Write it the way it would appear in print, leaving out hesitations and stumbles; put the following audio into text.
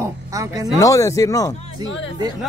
Aunque no. No decir no. Sí,